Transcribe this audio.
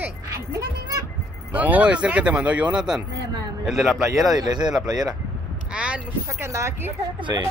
No, es el que te mandó Jonathan. El de la playera, dile, ese de la playera. Ah, el muchacho que andaba aquí. Sí.